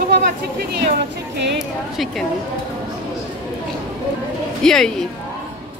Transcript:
봐봐, 치킨이에요, 치킨. Chicken. E aí?